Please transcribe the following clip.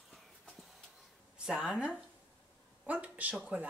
Sahne und Schokolade.